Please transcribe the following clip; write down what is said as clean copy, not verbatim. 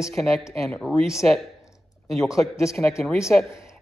Disconnect and reset, and you'll click disconnect and reset.